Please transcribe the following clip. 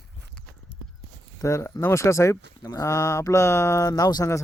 तर नमस्कार साहेब. नमस्कार. आपलं नाव सांगा.